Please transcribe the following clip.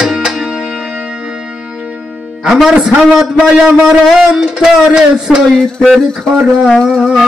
আমার সামাদ ভাই আমার অন্তরে সইতের খরা।